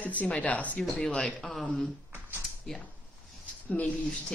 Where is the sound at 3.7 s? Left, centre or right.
Left.